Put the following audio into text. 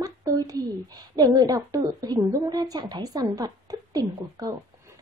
Mắt tôi thì để người đọc tự hình dung ra trạng thái dằn vặt thức tỉnh của cậu.